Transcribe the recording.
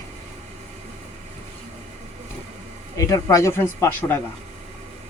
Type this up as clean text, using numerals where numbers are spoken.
এটার price friends 500 টাকা।